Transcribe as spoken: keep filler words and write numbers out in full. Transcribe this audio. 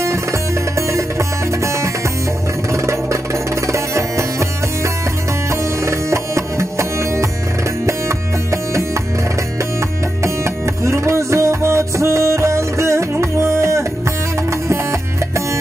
Kırmızı motor aldın mı?